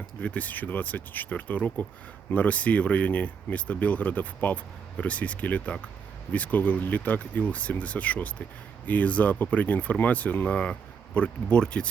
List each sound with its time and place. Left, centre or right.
0.2 s speech: centre